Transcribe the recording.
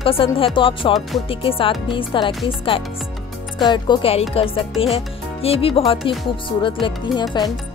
पसंद है तो आप शॉर्ट कुर्ती के साथ भी इस तरह की स्कर्ट को कैरी कर सकते हैं। ये भी बहुत ही खूबसूरत लगती हैं फ्रेंड्स।